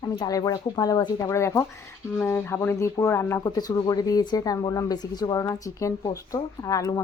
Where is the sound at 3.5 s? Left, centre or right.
Left.